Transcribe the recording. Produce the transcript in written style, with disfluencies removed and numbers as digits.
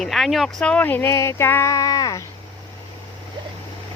อาโยกโซ่ให้แน่จ้า